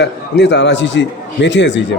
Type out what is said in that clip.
အနှစ်သာရရှိရှိ မဲထည့်စေချင်။